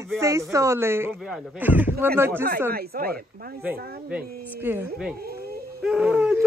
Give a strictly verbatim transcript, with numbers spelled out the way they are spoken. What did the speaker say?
Sem sono. Vamos ver, Alia, vem. Uma noite de sono. Vem, vem. Espia. Vem.